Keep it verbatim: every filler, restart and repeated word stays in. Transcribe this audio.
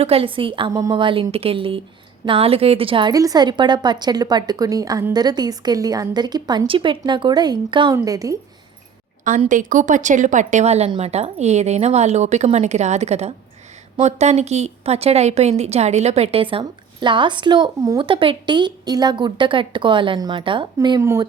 కలిసి అమ్మమ్మ వాళ్ళ ఇంటికి వెళ్ళి నాలుగైదు జాడీలు సరిపడా పచ్చళ్ళు పట్టుకుని అందరూ తీసుకెళ్ళి అందరికీ పంచి పెట్టినా కూడా ఇంకా ఉండేది. అంత ఎక్కువ పచ్చళ్ళు పట్టేవాళ్ళనమాట. ఏదైనా వాళ్ళ ఓపిక మనకి రాదు కదా. మొత్తానికి పచ్చడి అయిపోయింది, జాడీలో పెట్టేశాం. లాస్ట్లో మూత పెట్టి ఇలా గుడ్డ కట్టుకోవాలన్నమాట. మేము మూత.